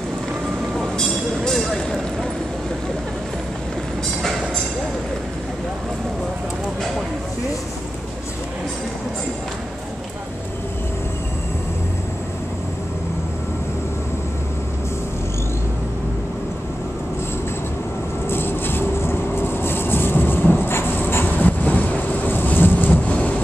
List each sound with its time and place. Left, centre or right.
0.7 s vehicle: centre
18.3 s vehicle: left